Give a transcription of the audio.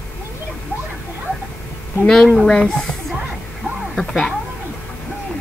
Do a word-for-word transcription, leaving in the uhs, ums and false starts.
Nameless effect.